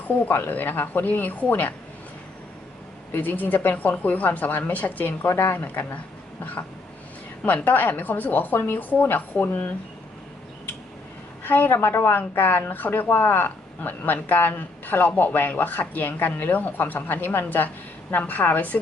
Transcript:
คู่ก่อนเลยนะคะ คนที่มีคู่เนี่ย หรือจริง ๆ จะเป็นคนคุยความสัมพันธ์ไม่ชัดเจนก็ได้เหมือนกันนะคะ เหมือนเต้าแอบมีความรู้สึกว่าคนมีคู่เนี่ยคุณ ให้ระมัดระวังการเขาเรียกว่าเหมือนการทะเลาะเบาะแวงหรือว่าขัดแย้งกันในเรื่องของความสัมพันธ์ที่มันจะนำพาไปซึ่ง